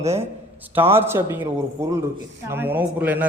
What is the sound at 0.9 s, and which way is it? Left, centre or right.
A man's voice, centre.